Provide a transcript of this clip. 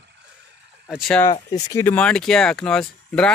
अच्छा, इसकी डिमांड क्या है हक नवाज? डरा।